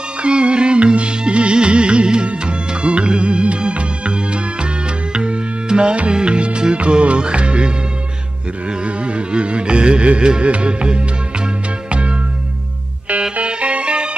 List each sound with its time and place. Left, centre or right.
0.2 s music: right
13.4 s music: right